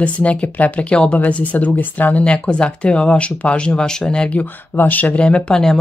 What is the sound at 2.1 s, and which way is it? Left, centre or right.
Speech, left.